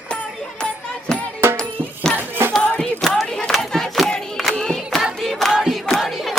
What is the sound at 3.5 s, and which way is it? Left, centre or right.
Battle cry, centre.